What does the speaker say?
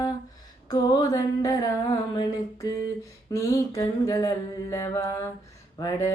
கோதண்டராமனுக்கு நீ கண்கள் அல்லவா? வட.